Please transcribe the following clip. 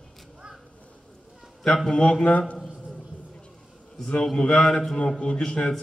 Тя помогна за обновяването на онкологичния